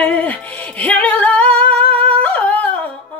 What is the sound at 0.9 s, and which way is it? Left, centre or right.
Singing, left.